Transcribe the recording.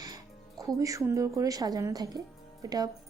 খুবই সুন্দর করে সাজানো থাকে এটা।